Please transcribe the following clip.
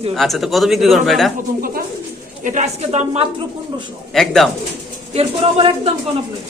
আচ্ছা, তো কত বিক্রি করবেন এটা? প্রথম কথা, এটা আজকে দাম মাত্র 1500। একদম। এরপর আবার একদম কোন আপনি?